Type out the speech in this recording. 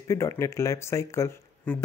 ASP.NET lifecycle.